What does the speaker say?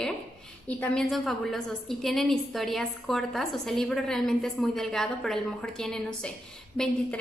Y también son fabulosos y tienen historias cortas, o sea, el libro realmente es muy delgado, pero a lo mejor tiene, no sé, 23